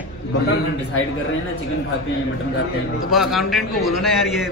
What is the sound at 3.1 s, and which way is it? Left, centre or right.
A man's voice, centre.